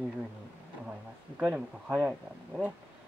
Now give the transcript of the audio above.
いうふうに思います。いかにもこう速い感じでね。